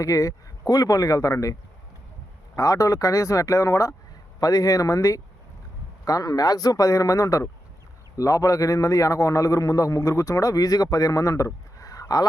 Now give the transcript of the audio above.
కూలి పనులకి వెళ్తారండి. ఆటోలు కనీసం ఎట్లేదని కూడా 15 మంది, మ్యాక్సిమం 15 మంది ఉంటారు. లోపల ఒక 8 మంది, వెనక ఒక నలుగురు, ముందు ఒక ముగ్గురు కూర్చొని కూడా ఈజీగా 15 మంది ఉంటారు. అలా.